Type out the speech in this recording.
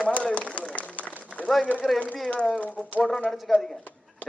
மனதில் வச்சுக்கொள்ளுங்க. ஏதோ இங்க இருக்கிற எம்பி போடுறோம்னு நினைச்சுக்காதீங்க.